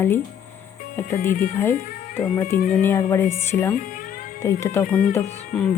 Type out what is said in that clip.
একটা দিদিভাই, তো আমরা তিনজনই একবার এসেছিলাম। তো এইটা তখনই তো।